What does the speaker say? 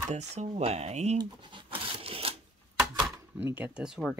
this away. Let me get this organized.